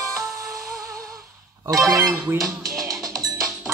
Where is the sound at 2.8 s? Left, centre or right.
Right.